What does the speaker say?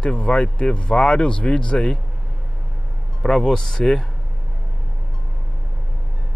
Vai ter vários vídeos aí para você.